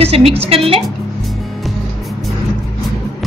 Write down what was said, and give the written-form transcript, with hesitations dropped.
से मिक्स कर लें।